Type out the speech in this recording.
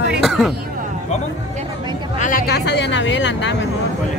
¿Cómo? A la casa de Anabel anda mejor.